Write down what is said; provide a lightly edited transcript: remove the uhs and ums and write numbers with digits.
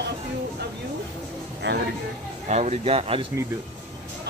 A few of you? I already got. I just need to.